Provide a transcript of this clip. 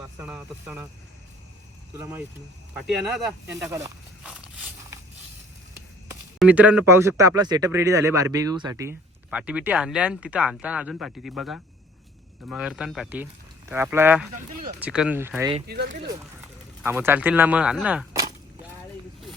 असताना तसताना तुला माहित नाही. पाठी आहे ना आता यांना टाकायला. मित्रांनो, पाहू शकता आपला सेटअप रेडी झाले बार्बेक्यू साठी. पाटी बिटी आणल्या आणि तिथं आणताना अजून पाटी ती बघा जमा करताना पाटी. तर आपला चिकन आहे. हा, मग चालतील ना, मग आण ना.